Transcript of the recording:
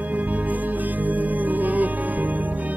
(no speech)